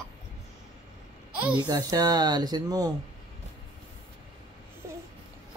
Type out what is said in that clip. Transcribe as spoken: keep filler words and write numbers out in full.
Hindi kasya. Alisin mo.